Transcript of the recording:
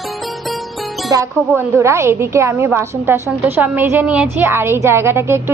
দেখো বন্ধুরা, এদিকে আমি বাসন টাসন তো সব মেজে নিয়েছি, আর এই জায়গাটাকে একটু